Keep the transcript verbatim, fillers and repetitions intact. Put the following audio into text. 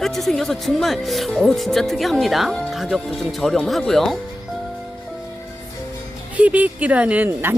같이 생겨서 정말 어 진짜 특이합니다. 가격도 좀 저렴하고요. 히비키라는.